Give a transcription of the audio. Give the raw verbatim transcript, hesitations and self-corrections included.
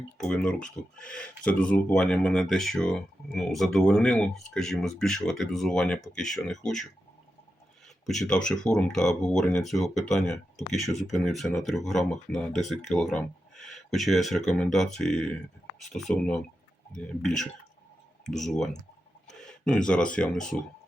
По виноробству. Це дозування мене дещо, ну, задовольнило, скажімо, збільшувати дозування поки що не хочу. Почитавши форум та обговорення цього питання, поки що зупинився на трьох грамах на десять кілограмів. Хоча є рекомендації стосовно більших дозувань. Ну і зараз я внесу.